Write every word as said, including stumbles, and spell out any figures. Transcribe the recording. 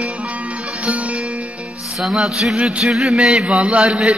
Sana türlü türlü meyveler.